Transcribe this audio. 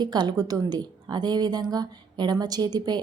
కలుగుతుంది. అదేవిధంగా ఎడమ చేతిపై.